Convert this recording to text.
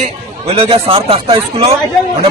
অইলো গিয়া স্যার থাকতা স্কুলো, মানে।